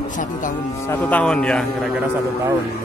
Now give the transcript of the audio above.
1 tahun. 1 tahun ya, kira-kira 1 tahun.